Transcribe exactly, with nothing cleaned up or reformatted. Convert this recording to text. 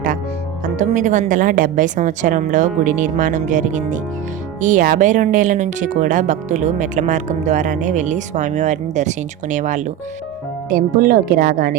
పంతొమ్మిది వందల డెబ్బై సంవత్సరంలో గుడి నిర్మాణం జరిగింది. ఈ యాభై రెండేళ్ల నుంచి కూడా భక్తులు మెట్ల మార్గం ద్వారానే వెళ్ళి స్వామివారిని దర్శించుకునేవాళ్ళు. టెంపుల్లోకి రాగానే.